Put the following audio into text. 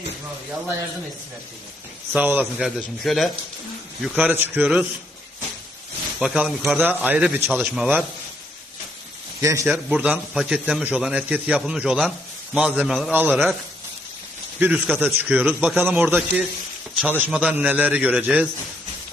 Abi, Allah yardım etsin herkese. Sağ olasın kardeşim. Şöyle yukarı çıkıyoruz. Bakalım yukarıda ayrı bir çalışma var. Gençler buradan paketlenmiş olan, etiketi yapılmış olan malzemeler alarak bir üst kata çıkıyoruz. Bakalım oradaki çalışmadan neleri göreceğiz.